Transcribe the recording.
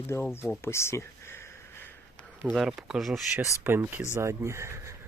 Відео в описі. Зараз покажу ще спинки задні.